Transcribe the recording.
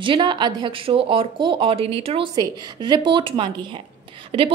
जिला अध्यक्षों और कोऑर्डिनेटरों से रिपोर्ट मांगी है।